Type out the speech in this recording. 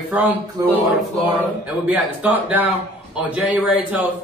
From Clearwater, Florida. And we'll be at the Stompdown on January 12th.